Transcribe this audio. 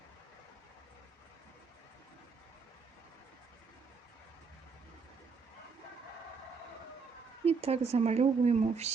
І так замальовуємо всі.